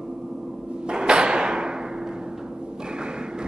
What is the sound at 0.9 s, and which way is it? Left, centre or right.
Thump, right.